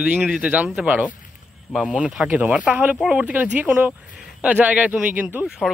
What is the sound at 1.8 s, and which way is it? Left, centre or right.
Speech, centre.